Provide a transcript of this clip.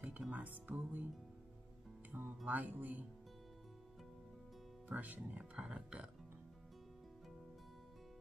Taking my spoolie and lightly brushing that product up.